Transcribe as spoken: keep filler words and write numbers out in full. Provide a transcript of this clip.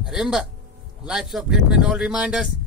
Remember, lives of great men all remind us.